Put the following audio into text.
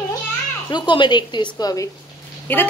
रुको, मैं देखती हूँ इसको अभी। इधर।